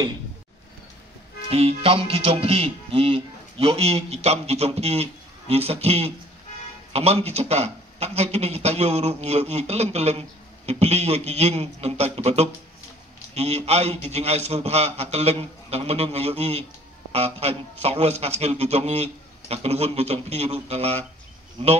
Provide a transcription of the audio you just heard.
Ki kam ki jong phi, ngi ïohi ki kam ki jong phi, ngi sakhi ha man ki jaka. Tang ha kine ki taïew ruh ngi ïohi kylleng kylleng phi plie ïa ki ïing namar kiba duk. Phi ai ki jingai sngewbha ha kylleng, dang mynnin nga ïohi ha thaiñ South West Khasi Hills ki jong ngi, ka kynhun ki jong phi ruh ka la noh.